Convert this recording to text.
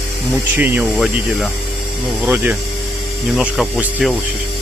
Мучение у водителя. Ну, вроде немножко опустил.